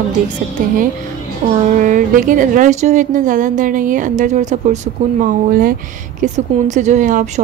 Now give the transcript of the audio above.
आप देख सकते हैं। और लेकिन रश जो है इतना ज़्यादा अंदर नहीं है, अंदर थोड़ा सा पुरसुकून माहौल है कि सुकून से जो है आप।